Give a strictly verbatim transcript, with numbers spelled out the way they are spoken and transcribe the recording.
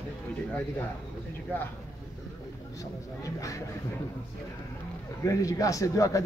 Edgar. Edgar. Salazar, Edgar. Grande Edgar cedeu a